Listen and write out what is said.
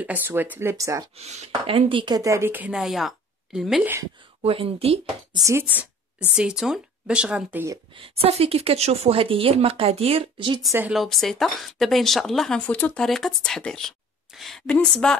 الأسود الابزار. عندي كذلك هنايا الملح وعندي زيت الزيتون باش غنطيب. صافي كيف كتشوفوا هذه هي المقادير، جد سهلة وبسيطة. دابا ان شاء الله غنفوتوا لطريقه التحضير. بالنسبة.